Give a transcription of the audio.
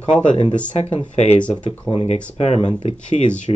Recall that in the second phase of the cloning experiment, the key is